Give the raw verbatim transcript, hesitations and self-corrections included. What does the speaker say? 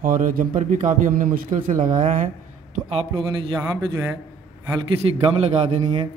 और जंपर भी काफ़ी हमने मुश्किल से लगाया है। तो आप लोगों ने यहाँ पे जो है हल्की सी गम लगा देनी है।